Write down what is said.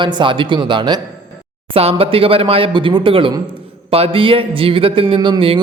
സാധിക്കുന്നതാണ്. സാമ്പത്തികപരമായ ബുദ്ധിമുട്ടുകളും പതിയെ ജീവിതത്തിൽ നിന്നും നീങ്ങും.